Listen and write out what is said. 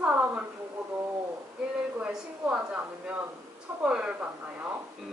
사람을 보고도 119에 신고하지 않으면 처벌받나요?